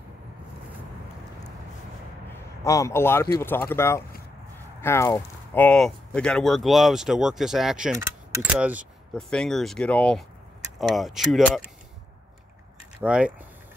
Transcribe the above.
A lot of people talk about how, oh, they got to wear gloves to work this action because their fingers get all chewed up, right?